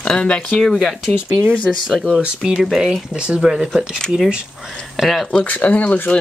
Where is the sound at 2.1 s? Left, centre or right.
Right.